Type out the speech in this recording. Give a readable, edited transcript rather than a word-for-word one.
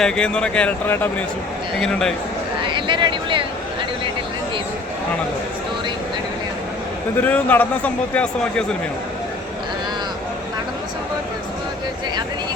രേഖ എന്ന് പറഞ്ഞ ക്യാരക്ടറായിട്ട് അഭിനയിച്ചു, എങ്ങനെയുണ്ടായി? എല്ലാവരും അടിപൊളിയാണ്, അടിപൊളിയായിട്ട് എല്ലാവരും ചെയ്തു. ആണല്ലോ. സ്റ്റോറി അടിപൊളിയാണ്. ഇതൊരു നടന്ന സംഭവത്തെ ആസ്പദമാക്കിയ സിനിമയാണ്. നടന്ന സംഭവത്തെ വെച്ചാൽ അതെനിക്ക്.